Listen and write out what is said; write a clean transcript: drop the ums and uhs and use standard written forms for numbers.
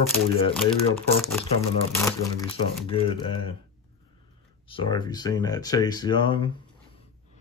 Purple yet. Maybe our purple's coming up and it's going to be something good. And sorry if you've seen that. Chase Young.